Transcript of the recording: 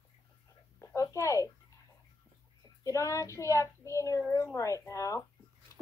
Okay. You don't actually have to be in your room right now.